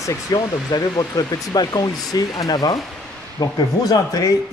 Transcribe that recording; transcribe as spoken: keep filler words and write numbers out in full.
Section. Donc, vous avez votre petit balcon ici en avant. Donc, vous entrez.